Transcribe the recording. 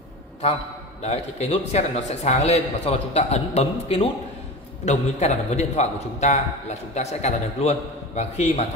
Thăng. Đấy, thì cái nút set này nó sẽ sáng lên và sau đó chúng ta ấn bấm cái nút đồng ý cài đặt với điện thoại của chúng ta là chúng ta sẽ cài đặt được luôn. Và khi mà